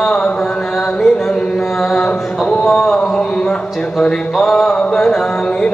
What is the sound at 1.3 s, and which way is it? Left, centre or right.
Carnatic music, centre.